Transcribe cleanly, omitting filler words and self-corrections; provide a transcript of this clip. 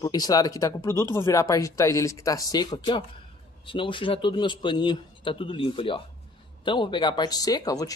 Esse lado aqui tá com o produto, vou virar a parte de trás deles que tá seco aqui, ó. Senão eu vou sujar todos os meus paninhos, que tá tudo limpo ali, ó. Então eu vou pegar a parte seca, ó, vou tirar.